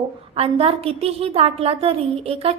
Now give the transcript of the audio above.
अंधार कितीही दाटला तरी एका.